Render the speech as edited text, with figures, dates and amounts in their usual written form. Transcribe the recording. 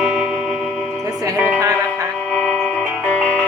Test เสียงให้ลูกค้านะคะ